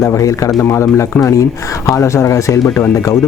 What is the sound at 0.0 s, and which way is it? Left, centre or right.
Speech, left.